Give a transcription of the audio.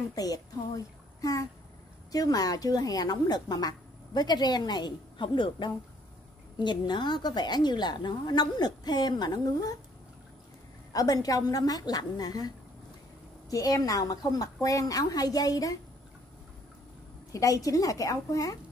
Tiệc thôi ha, chứ mà trưa hè nóng nực mà mặc với cái ren này không được đâu. Nhìn nó có vẻ như là nó nóng nực thêm mà nó ngứa. Ở bên trong nó mát lạnh nè ha. Chị em nào mà không mặc quen áo hai dây đó thì đây chính là cái áo khoác.